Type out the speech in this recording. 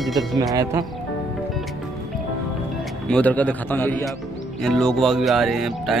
जिधर से मैं आया था, मैं उधर का दिखाता हूँ एरिया। यहाँ लोग वाग भी आ रहे हैं। टाइम।